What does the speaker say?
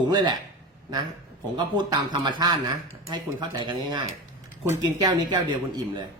งเลยแหละนะผมก็พูดตามธรรมชาตินะ ให้คุณเข้าใจกันง่ายๆ คุณกินแก้วนี้แก้วเดียวคุณอิ่มเลย